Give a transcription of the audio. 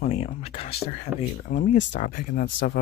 Oh my gosh, they're heavy. Let me stop picking that stuff up.